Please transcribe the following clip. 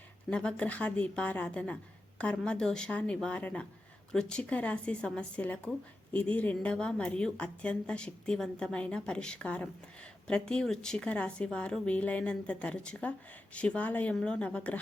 నవగ్రహ దీపారాధన కర్మదోష నివారణ. వృశ్చిక రాశి సమస్యలకు ఇది రెండవ మరియు అత్యంత శక్తివంతమైన పరిష్కారం. ప్రతి వృశ్చిక రాశివారు వీలైనంత తరచుగా శివాలయంలో నవగ్రహ.